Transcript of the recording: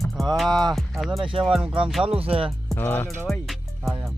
હા, આજે ને સેવાનું કામ ચાલુ છે. હા. હા, એમ.